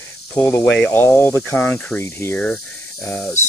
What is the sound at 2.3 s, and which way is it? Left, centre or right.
Speech, centre.